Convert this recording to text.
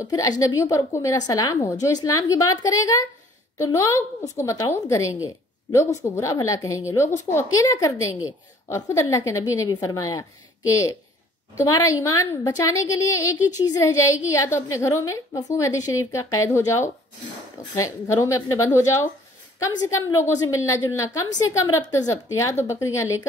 तो फिर अजनबियों पर को मेरा सलाम हो। जो इस्लाम की बात करेगा तो लोग उसको मताऊन करेंगे, लोग उसको बुरा भला कहेंगे, लोग उसको अकेला कर देंगे। और ख़ुद अल्लाह के नबी ने भी फरमाया कि तुम्हारा ईमान बचाने के लिए एक ही चीज़ रह जाएगी, या तो अपने घरों में, मफहूम हदीस शरीफ का, कैद हो जाओ, घरों में अपने बंद हो जाओ, कम से कम लोगों से मिलना जुलना, कम से कम रब्त ज़ब्त, या तो बकरियां लेकर।